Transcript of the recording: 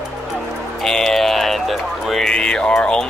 And we are almost.